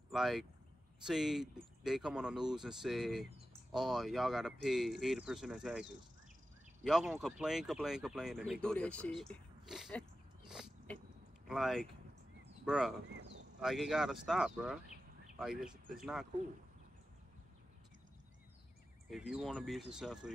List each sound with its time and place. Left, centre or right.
0.1 s speech: centre
10.5 s a sound: centre
11.4 s speech: centre
13.1 s a sound: right
13.6 s speech: centre
19.0 s speech: centre